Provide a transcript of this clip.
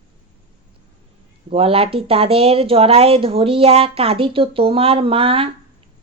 গলাটি তাদের জড়ায়ে ধরিয়া কাঁদিত তোমার মা।